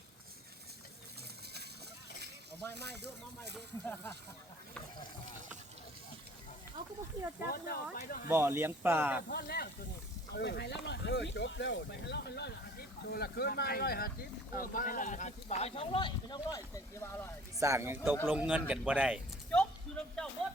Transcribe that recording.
เอาไม้ ไม้ดู มาไม้ดู เอาก็บ่ขี่รถจักรเนาะ บ่อเลี้ยงปลา พอแล้วตัวนี้ เอาไปให้แล้ว 150 เออ จบแล้ว ไปให้แล้ว 150 ตัวละคืนมา 150 เอามา 50 บาท ไป 200 ไป 200 แต่ที่ว่า 150 ช่างยังตกลงเงินกันบ่ได้ จบอยู่นำเจ้าหมด